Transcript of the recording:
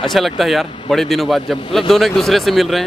अच्छा लगता है यार, बड़े दिनों बाद जब मतलब दोनों एक दूसरे से मिल रहे हैं।